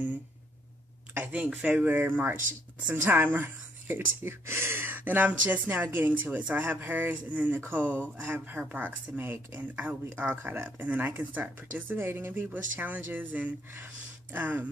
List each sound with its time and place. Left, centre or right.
1.1 s speech: right
1.9 s speech: right
12.0 s speech: right